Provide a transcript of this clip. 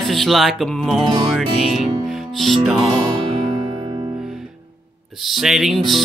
Is like a morning star, a setting.